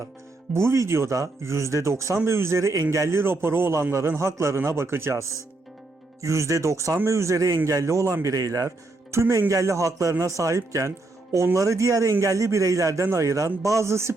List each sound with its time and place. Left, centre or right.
0.5 s a man's voice: right
3.2 s a man's voice: right